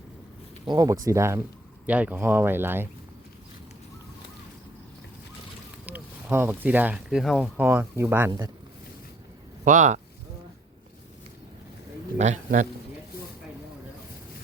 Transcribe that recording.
โอ้บักสีดายายก็ห่อไว้หลาย ห่อบักสีดาคือเฮาห่ออยู่บ้านแต่ พ่อ มานัด